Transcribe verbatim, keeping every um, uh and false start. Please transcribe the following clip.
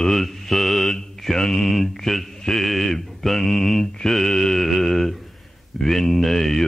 Sacchancha Sippancha Vinayo.